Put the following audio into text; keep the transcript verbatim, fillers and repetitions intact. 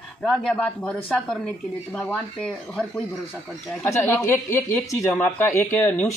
रह गया बात भरोसा करने के लिए, तो भगवान पे हर कोई भरोसा करता है। अच्छा, एक एक एक एक चीज हम आपका एक न्यूज़।